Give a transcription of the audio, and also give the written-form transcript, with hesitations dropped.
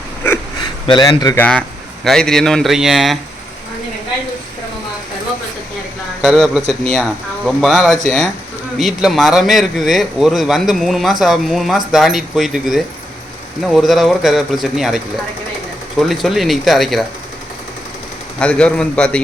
விளையாண்டுருக்கான். காயத்ரி என்ன பண்ணுறீங்க? கருவேப்பிலை சட்னியா? ரொம்ப நாள் ஆச்சு. வீட்டில் மரமே இருக்குது. ஒரு வந்து 3 மாதம் தாண்டிட்டு போயிட்டு இருக்குது. இன்னும் ஒரு தடவை கூட கருவேப்பிலை சட்னி அரைக்கல. சொல்லி சொல்லி இன்றைக்கி தான் அரைக்கிறா. அதுக்கப்புறம் வந்து பார்த்தீங்கன்னா.